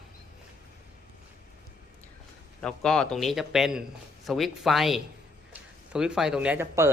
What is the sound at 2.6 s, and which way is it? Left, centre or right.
A man's voice, centre.